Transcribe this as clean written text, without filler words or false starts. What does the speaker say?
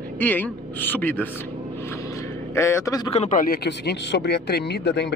E em subidas. Eu estava explicando para ali aqui o seguinte sobre a tremida da embreagem.